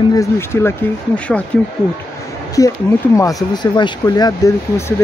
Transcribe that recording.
No estilo aqui com um shortinho curto, que é muito massa. Você vai escolher a dedo que você